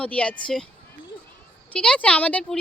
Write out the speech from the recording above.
নদী আছে, ঠিক আছে? আমাদের পুরী।